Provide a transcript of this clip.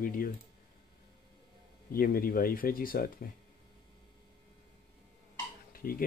Video. ये मेरी wife है जी साथ में, ठीक है।